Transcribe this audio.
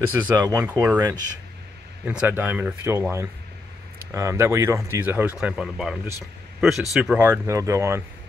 This is a 1/4 inch inside diameter fuel line. That way you don't have to use a hose clamp on the bottom. Just push it super hard and it'll go on.